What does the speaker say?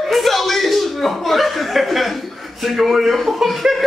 Que se lixe! Fica um olho.